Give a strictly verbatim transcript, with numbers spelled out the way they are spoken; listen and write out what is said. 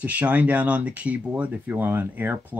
To shine down on the keyboard if you're on an airplane.